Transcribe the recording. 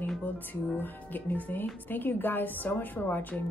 Able to get new things. Thank you guys so much for watching.